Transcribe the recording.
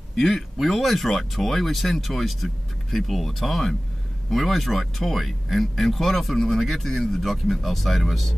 We always write toy. We send toys to people all the time. And we always write toy. And quite often when they get to the end of the document, they'll say to us,